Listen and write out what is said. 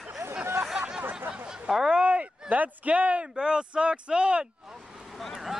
All right, that's game. Barrel socks on.